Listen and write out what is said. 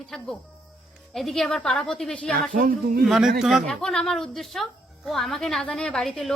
থাকবো, এদিকে আবার পাড়া প্রতিবেশী আমার শত্রু। এখন তুমি এখানে মানে তোমার কেন? এখন আমার উদ্দেশ্য, ও আমাকে না জানিয়ে বাড়িতে লোক।